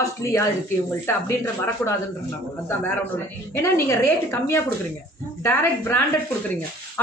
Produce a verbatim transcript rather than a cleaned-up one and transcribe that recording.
காஸ்ட்லியா இருக்கு இவங்கள்ட்ட அப்படின்ற வரக்கூடாதுன்றாங்க. அதுதான், வேற ஒன்றும் இல்லை. ஏன்னா நீங்க ரேட் கம்மியா கொடுக்குறீங்க, டைரக்ட் பிராண்டட் கொடுக்குறீங்க.